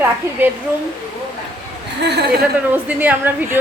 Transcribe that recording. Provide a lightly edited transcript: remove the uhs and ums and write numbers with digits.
রাখির বেডরুম, এটা তো রোজ দিনই আমরা ভিডিও।